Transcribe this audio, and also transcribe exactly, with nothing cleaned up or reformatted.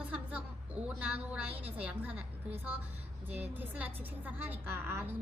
삼성 오 나노 라인에서 양산, 그래서 이제 테슬라 칩 생산하니까 아는.